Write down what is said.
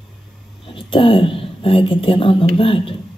Är det där vägen till en annan värld?